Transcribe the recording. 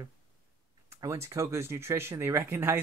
I went to Coco's Nutrition. They recognized